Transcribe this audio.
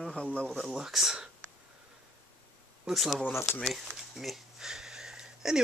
How level that looks. Looks level enough to me.